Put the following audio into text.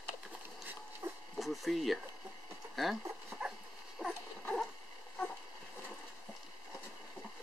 Bofufille. Hein?